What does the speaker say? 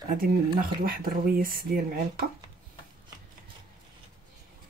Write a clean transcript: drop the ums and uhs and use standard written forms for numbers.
غادي ناخذ واحد الرويس ديال المعلقة.